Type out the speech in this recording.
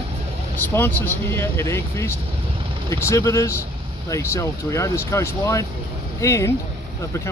Sponsors here at AgFest, exhibitors, they sell Toyotas coastwide, and they've become